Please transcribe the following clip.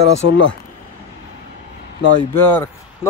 رسول الله، الله يبارك.